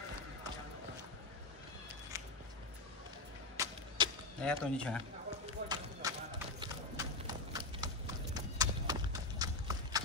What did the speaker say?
来，东极拳。